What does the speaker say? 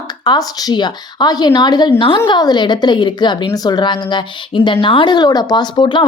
Austria ஆகிய நாடுகள் நான்காவது இடத்துல இருக்குது அப்படின்னு சொல்கிறாங்கங்க. இந்த நாடுகளோட பாஸ்போர்ட்லாம்.